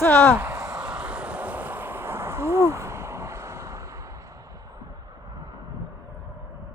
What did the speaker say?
Ух.